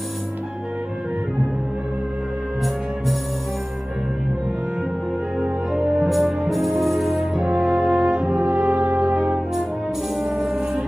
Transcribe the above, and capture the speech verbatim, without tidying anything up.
(no speech)